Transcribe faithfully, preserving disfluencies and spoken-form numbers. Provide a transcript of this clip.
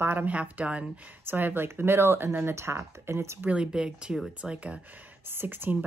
Bottom half done. So I have like the middle and then the top, and it's really big too. It's like a sixteen by